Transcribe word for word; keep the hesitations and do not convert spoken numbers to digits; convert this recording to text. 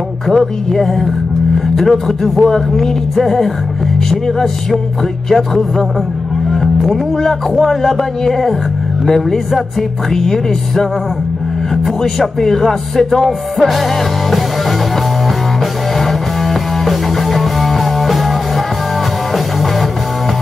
Encore hier, de notre devoir militaire, génération pré quatre-vingts. Pour nous la croix, la bannière, même les athées priaient les saints, pour échapper à cet enfer.